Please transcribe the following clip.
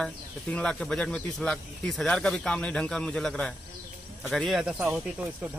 तो 3 लाख के बजट में 30,000 का भी काम नहीं ढंग का मुझे लग रहा है। अगर ये दशा होती तो इसको।